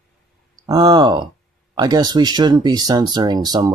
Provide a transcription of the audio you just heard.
Oh, I guess we shouldn't be censoring some.